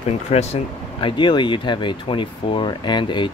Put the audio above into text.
Crescent. Ideally, you'd have a 24 and a